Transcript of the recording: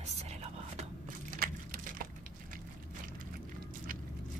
Essere lavato.